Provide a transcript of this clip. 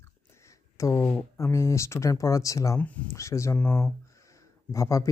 তো আমি স্টুডেন্ট পড়াচ্ছিলাম, সেজন্য ভাপা।